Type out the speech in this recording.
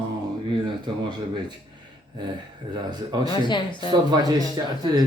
Ile to może być? Razy 8, 800, 120,